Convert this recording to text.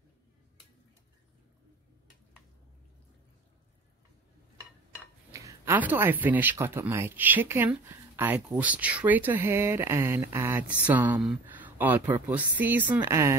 After I finish cut up my chicken, I go straight ahead and add some all-purpose season and